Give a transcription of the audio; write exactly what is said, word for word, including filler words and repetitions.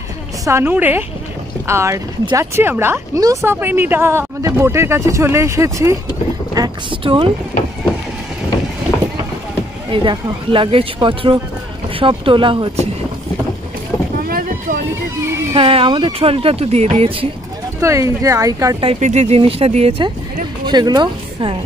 সানুরে, আর যাচ্ছি আমরা নুসা পেনিডা। আমাদের বোটের কাছে চলে এসেছি, এক স্টোন। এই দেখো লাগেজ পত্র সব তোলা হচ্ছে। হ্যাঁ, আমাদের ট্রলিটা তো দিয়ে দিয়েছি। তো এই যে I card টাইপের যে জিনিসটা দিয়েছে সেগুলো, হ্যাঁ।